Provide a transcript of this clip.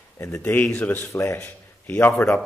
In the days of his flesh, he offered up